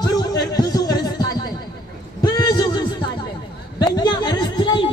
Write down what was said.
ብዙ ርስት አለን፣ ብዙ ርስት አለን። በእኛ ርስት ላይ።